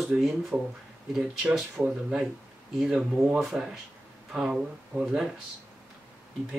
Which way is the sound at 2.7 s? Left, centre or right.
Centre.